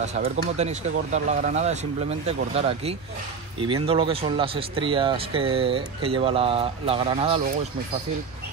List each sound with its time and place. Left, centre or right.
0.0 s speech: right